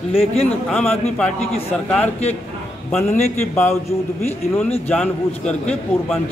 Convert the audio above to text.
लेकिन आम आदमी पार्टी की सरकार के बनने के बावजूद भी इन्होंने जानबूझ करके